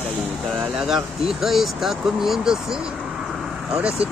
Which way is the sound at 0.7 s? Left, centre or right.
Centre.